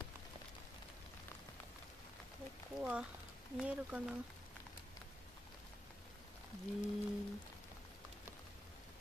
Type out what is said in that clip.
ここは見えるかな。じーん。